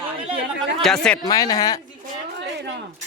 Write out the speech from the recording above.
จะเสร็จไหมนะฮะ